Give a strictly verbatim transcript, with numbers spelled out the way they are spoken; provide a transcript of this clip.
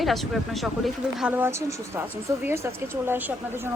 আশা করি আপনারা সকলেই খুবই ভালো আছেন, সুস্থ আছেন। সো ভিউয়ার্স, আজকে চলে আসি আপনাদের জন্য।